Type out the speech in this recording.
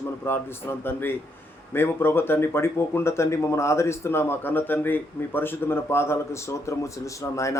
ప్రార్థిస్తున్నాం తండ్రి. మేము ప్రభు తండ్రి పడిపోకుండా తండ్రి మమ్మల్ని ఆదరిస్తున్నా మా కన్న తండ్రి, మీ పరిశుద్ధమైన పాదాలకు స్తోత్రము చెల్లిస్తున్నాం నాయన.